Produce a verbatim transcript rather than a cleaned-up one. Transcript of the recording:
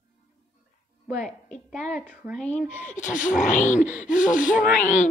Wait, is that a train? It's a train! It's a train!